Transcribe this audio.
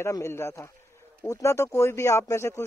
मिल रहा था। उतना तो कोई भी आप में से कुछ।